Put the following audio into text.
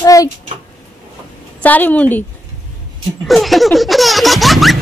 ଏଇ ଚାରି ମୁଣ୍ଡି।